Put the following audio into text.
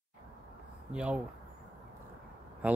Yo.